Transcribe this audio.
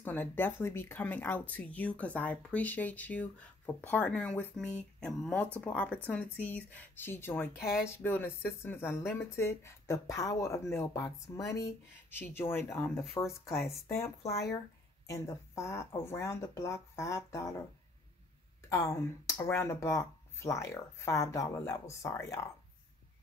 Going to definitely be coming out to you because I appreciate you for partnering with me in multiple opportunities. She joined Cash Building Systems Unlimited, the Power of Mailbox Money. She joined the First Class Stamp Flyer and the Around the Block $5 Around the Block Flyer, $5 level. Sorry, y'all.